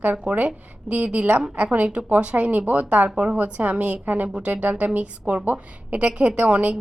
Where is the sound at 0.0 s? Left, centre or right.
Right.